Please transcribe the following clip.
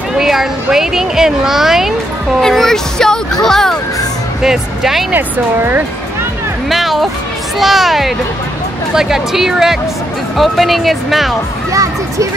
We are waiting in line for... And we're so close. This dinosaur mouth slide. It's like a T-Rex is opening his mouth. Yeah, it's a